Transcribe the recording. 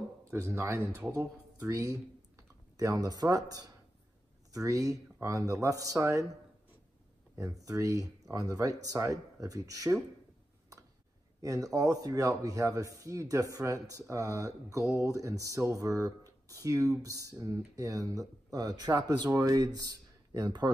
There's 9 in total, 3 down the front, 3 on the left side, and 3 on the right side of each shoe. And all throughout, we have a few different gold and silver cubes and trapezoids and